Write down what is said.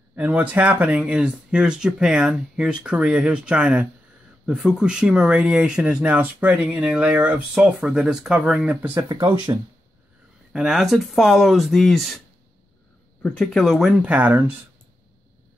And what's happening is, here's Japan, here's Korea, here's China. The Fukushima radiation is now spreading in a layer of sulfur that is covering the Pacific Ocean. And as it follows these particular wind patterns,